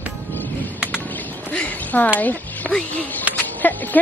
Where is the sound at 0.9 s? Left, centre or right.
Left.